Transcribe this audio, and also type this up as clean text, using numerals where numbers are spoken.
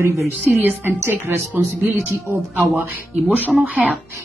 Very, very serious and take responsibility of our emotional health.